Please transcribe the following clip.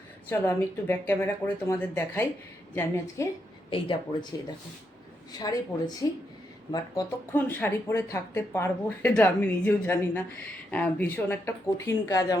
চলো আমি একটু ব্যাক ক্যামেরা করে তোমাদের দেখাই যে আমি আজকে এইটা পরেছি। এই দেখো শাড়ি পরেছি, বাট কতক্ষণ শাড়ি পরে থাকতে পারবো সেটা আমি নিজেও জানি না। ভীষণ একটা কঠিন কাজ।